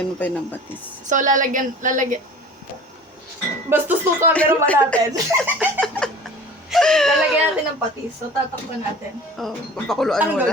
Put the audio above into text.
Ano pa yun ng patis? So, lalagyan. Bastos tong camera ba natin? Lalagyan natin ng patis. So, tatakpan natin. Oh, papakuluan Anong muna.